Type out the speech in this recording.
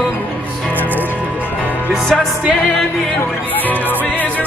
As I stand here with you is.